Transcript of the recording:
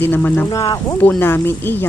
Din naman na po namin iyan.